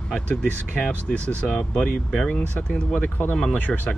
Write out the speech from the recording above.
I took these caps. This is body bearings, I think is what they call them. I'm not sure exactly.